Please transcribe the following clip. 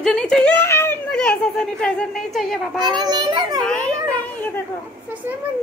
मुझे नहीं चाहिए, मुझे ऐसा सैनिटाइजर नहीं चाहिए बाबा। ये देखो।